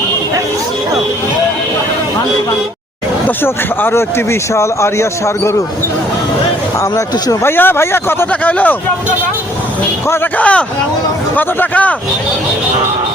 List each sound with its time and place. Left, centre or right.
3.2 s speech: left
7.4 s speech: left
8.3 s speech: centre
10.3 s speech: centre